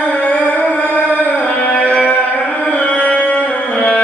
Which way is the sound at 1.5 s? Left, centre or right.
Left.